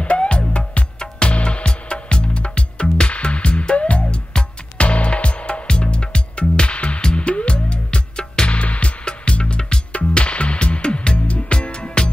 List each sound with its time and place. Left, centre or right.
0.0 s music: left
4.0 s music: left